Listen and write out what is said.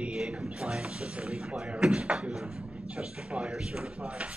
ADA compliance that they require us to testify or certify?